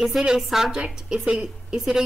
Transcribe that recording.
Is it a subject? Is it a